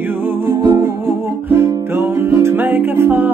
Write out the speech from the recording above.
You don't make a fuss.